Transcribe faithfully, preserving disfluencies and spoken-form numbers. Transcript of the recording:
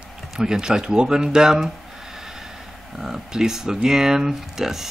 We can try to open them. Uh, please log in, test.